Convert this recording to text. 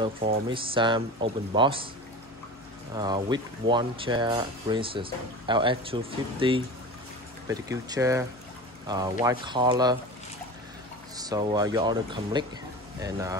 For Miss Sam open box with one chair Princess LS250 pedicure chair, white color. So your order complete and.